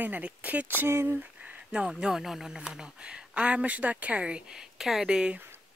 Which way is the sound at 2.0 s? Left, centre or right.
Centre.